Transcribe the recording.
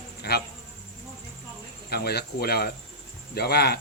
นะครับ ตั้งไว้สักครู่แล้ว เดี๋ยวว่า